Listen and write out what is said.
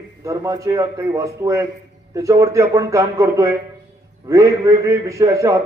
धर्माचे काही वास्तू आहेत, त्याच्यावरती आपण काम करतोय. वेगवेगळे विषय अशा.